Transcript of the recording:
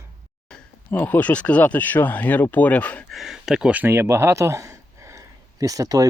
Ну, хочу сказати, що гіропорів також не є багато. Після тої